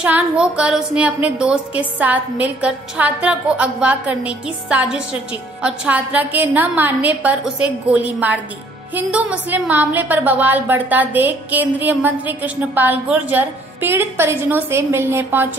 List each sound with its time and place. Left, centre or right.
0.0 s a woman's voice: centre